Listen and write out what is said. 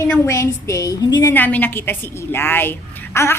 Ng Wednesday, hindi na namin nakita si Eli. Ang